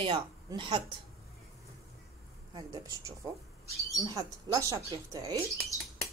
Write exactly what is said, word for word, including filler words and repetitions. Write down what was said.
نحط هكذا باش تشوفوا، نحط la chapelure تاعي.